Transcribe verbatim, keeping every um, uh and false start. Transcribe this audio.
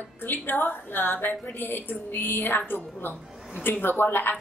Clip đó là em có đi chung đi ăn chung một lần, chung phải qua lại ăn.